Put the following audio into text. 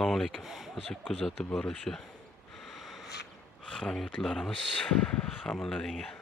Assalomu alaykum. Bizni kuzatib boruvchi hamyurtlarimiz, hammalaringga.